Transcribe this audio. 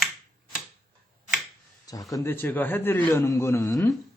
자, 근데 제가 해드리려는 거는